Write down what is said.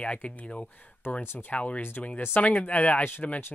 I could, you know, burn some calories doing this. Something that I should have mentioned.